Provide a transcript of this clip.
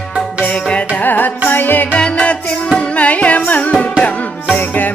జగదాత్మయగన చిన్మయ మంత్రం.